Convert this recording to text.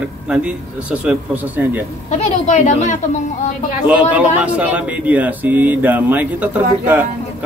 Nanti sesuai prosesnya aja. Tapi ada upaya damai atau Loh, kalau masalah mediasi damai kita terbuka.